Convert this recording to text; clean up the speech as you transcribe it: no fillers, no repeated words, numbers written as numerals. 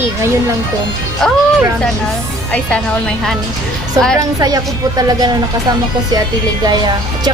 Ngayon lang to. Oh, Promise. Sana, ay sana all my honey. Sobrang saya ko po talaga na nakasama ko si Ate Ligaya. At